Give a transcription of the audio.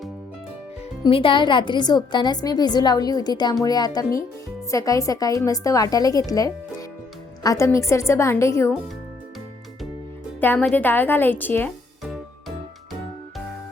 मी डाळ रात्री झोपतानाच मी भिजू लावली होती, त्यामुळे आता मी सकाळी सकाळी मस्त वाटायला घेतलं आहे. आता मिक्सरचं भांडे घेऊ, त्यामध्ये डाळ घालायची आहे.